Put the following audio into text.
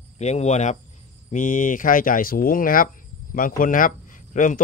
เลี้ยงวัวนะครับ มีค่าใช้จ่ายสูงนะครับ บางคนนะครับ เริ่มต้น